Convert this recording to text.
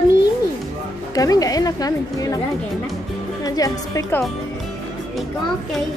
Ini. Gami nggak enak, gami nggak enak. Udah gak enak. Aja, speckle. Oke.